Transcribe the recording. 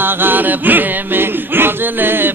প্রেমে মজলে।